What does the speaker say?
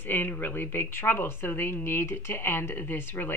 In really big trouble, so they need to end this relationship.